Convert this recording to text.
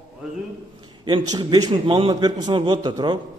Өзү. Эми чыгып 5 мүнөт маалымат берип койсоңор болот да, туурабы?